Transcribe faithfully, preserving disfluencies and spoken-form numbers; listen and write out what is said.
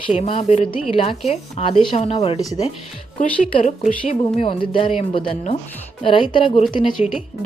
ಕ್ಷೇಮಾಭಿವೃದ್ಧಿ ಇಲಾಖೆ ಆದೇಶವನ್ನು ಹೊರಡಿಸಿದೆ. ಕೃಷಿಕರು ಕೃಷಿ ಭೂಮಿ ಹೊಂದಿದ್ದಾರೆ ಎಂಬುದನ್ನು ರೈತರ ಗುರುತಿನ ಚೀಟಿ.